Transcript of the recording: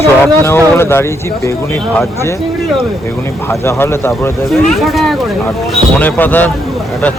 Chop নেবো বলে দাঁড়িয়েছি, বেগুনি ভাজছে, বেগুনি ভাজা হলে তারপরে দেবে। আর ধনে পাতার একটা।